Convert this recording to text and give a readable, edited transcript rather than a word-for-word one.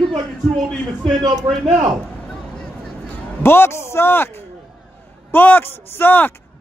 You look like you're too old to even stand up right now. Books suck. Books suck.